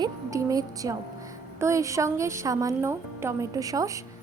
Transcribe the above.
ডিমের চপ। তো এর সঙ্গে সামান্য টমেটো সস।